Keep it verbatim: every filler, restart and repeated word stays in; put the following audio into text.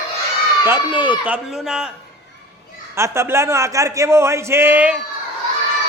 તબલું. તબલુના આ તબલાનો આકાર કેવો હોય છે?